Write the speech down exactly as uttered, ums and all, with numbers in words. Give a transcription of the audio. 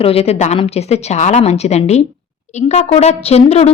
రోజైతే దానం చేస్తే చాలా మంచిదండి. ఇంకా కూడా చంద్రుడు.